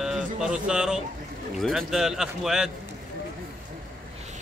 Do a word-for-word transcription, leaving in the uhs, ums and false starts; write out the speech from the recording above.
باروسارو عند الأخ معاذ.